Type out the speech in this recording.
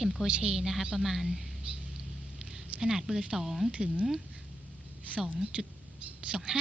ข็มโครเชต์นะคะ ประมาณ ขนาดเบอร์ 2 ถึง 2.25